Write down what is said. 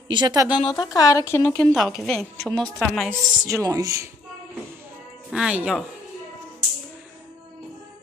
E já tá dando outra cara aqui no quintal, quer ver? Deixa eu mostrar mais de longe. Aí, ó.